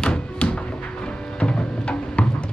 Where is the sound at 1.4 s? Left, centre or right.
Left.